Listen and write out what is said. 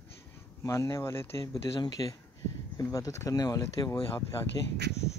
मानने वाले थे, बुद्धिज़्म के इबादत करने वाले थे, वो यहाँ पे आके।